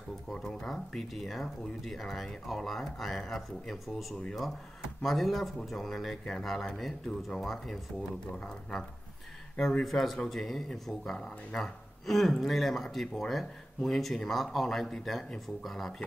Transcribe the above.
ကိုခေါ်တုံးထား btn outline outline info info ဆိုပြီးတော့ margin left ကိုကျွန်တော်လည်းကန်ထားလိုက်မယ်။သူ့ကိုကျွန်တော်က info လို့ပြောထားမယ်နော်။အဲ refresh လုပ်ချင် info ကလာလိုက်နော်။နှိပ်လိုက်မှအပြည့်ပေါ်တယ်။မူရင်းချိန်ဒီမှာ outline တည်တံ info ကလာဖြစ်။